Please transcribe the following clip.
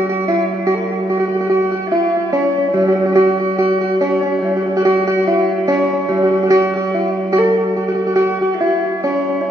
(no speech)